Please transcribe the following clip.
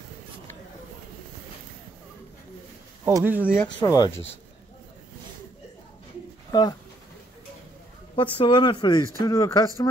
Oh, these are the extra larges. What's the limit for these? 2 to a customer?